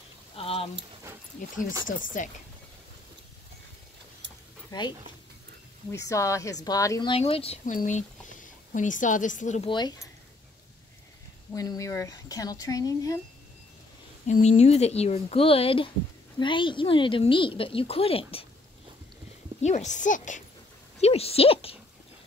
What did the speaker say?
If he was still sick. Right? We saw his body language when he saw this little boy, when we were kennel training him. And we knew that you were good, right? You wanted to meet, but you couldn't. You were sick. You were sick.